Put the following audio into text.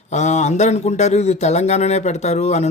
అందరూ అనుకుంటారు ఇది తెలంగాణనే పెడతారు అని.